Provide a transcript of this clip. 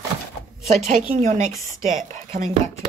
So taking your next step, coming back to